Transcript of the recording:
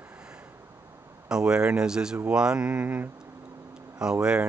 Awareness is one. Awareness.